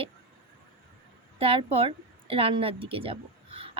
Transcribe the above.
তারপর রান্নার দিকে যাব।